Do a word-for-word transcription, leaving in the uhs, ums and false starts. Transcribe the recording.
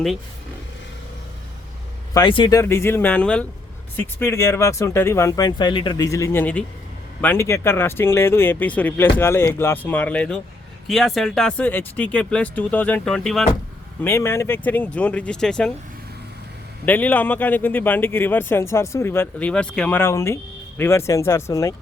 ఉంది. Five seater diesel manual six speed gear box ఉంటుంది. One point five litre diesel engine ఇది. బండికి ఎక్కడ రస్టింగ్ లేదు, ఏ పీసు రిప్లేస్ కాలే, ఏ గ్లాస్ మారలేదు. Kia Seltos H T K plus two thousand twenty one May manufacturing, June registration. ఢిల్లీలో అమ్మకానికి ఉంది. బండికి reverse sensors, river reverse camera ఉంది, రివర్స్ సెన్సార్స్ ఉన్నాయి.